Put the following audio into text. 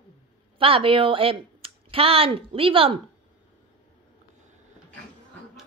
Fabio, Can, leave him.